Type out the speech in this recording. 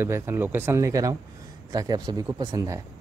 बेहतर लोकेशन लेकर आऊँ ताकि आप सभी को पसंद आए।